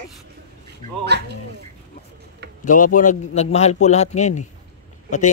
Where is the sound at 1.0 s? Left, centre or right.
Right.